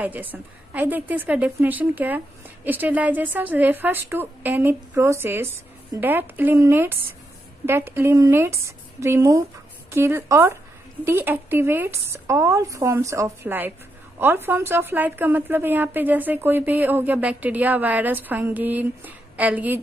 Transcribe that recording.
Sterilisation. आइए देखते हैं इसका डेफिनेशन क्या है। Sterilization refers to any process that eliminates, remove, kill और deactivates all forms of life. All forms of life का मतलब है यहाँ पे जैसे कोई भी हो गया bacteria, virus, fungi, algae.